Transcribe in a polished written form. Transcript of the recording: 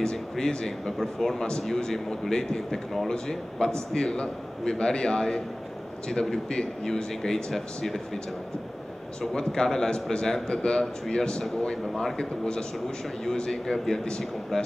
Is increasing the performance using modulating technology, but still with very high GWP using HFC refrigerant. So what Carel has presented 2 years ago in the market was a solution using BLDC compressor.